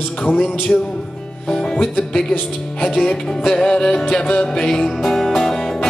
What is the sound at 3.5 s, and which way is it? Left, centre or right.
Music, centre.